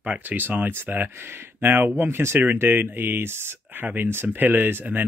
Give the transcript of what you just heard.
Back two sides there. Now, what I'm considering doing is having some pillars and then